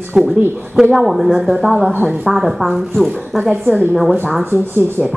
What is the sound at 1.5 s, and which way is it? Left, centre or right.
Speech, centre.